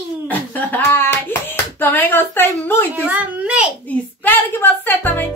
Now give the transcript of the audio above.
Também gostei muito. Eu amei. Espero que você também.